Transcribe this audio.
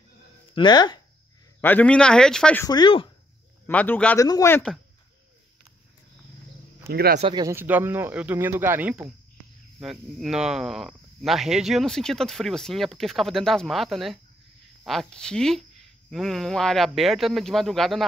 Né? Vai dormir na rede, faz frio. Madrugada não aguenta. Engraçado que a gente dorme no... Eu dormia no garimpo. Na rede eu não sentia tanto frio assim. É porque ficava dentro das matas, né? Aqui, numa área aberta, de madrugada na